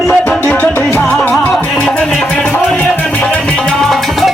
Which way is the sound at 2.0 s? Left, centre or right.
Centre.